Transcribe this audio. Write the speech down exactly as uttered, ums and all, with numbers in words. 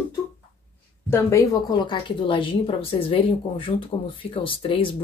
Também vou colocar aqui do ladinho para vocês verem o conjunto, como fica os três.